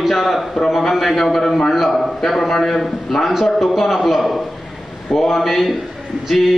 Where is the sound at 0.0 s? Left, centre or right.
Centre.